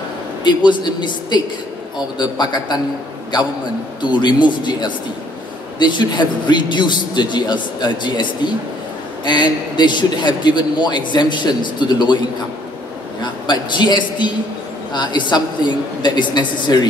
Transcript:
It was a mistake of the Pakatan government to remove GST. They should have reduced the GST and they should have given more exemptions to the lower income. Yeah? But GST is something that is necessary.